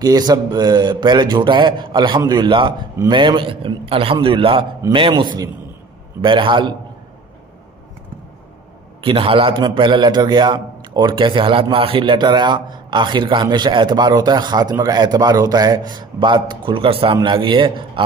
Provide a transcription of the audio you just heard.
कि ये सब पहले झूठा है। अल्हम्दुलिल्लाह मैं मुस्लिम हूँ। बहरहाल किन हालात में पहला लेटर गया और कैसे हालात में आखिर लेटर आया, आखिर का हमेशा एतबार होता है, ख़ात्मे का एतबार होता है। बात खुलकर सामने आ गई है।